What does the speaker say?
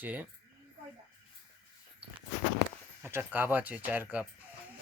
একটা কাপ আছে, চায়ের কাপ।